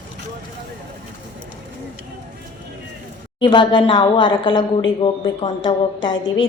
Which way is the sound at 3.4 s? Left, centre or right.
Left.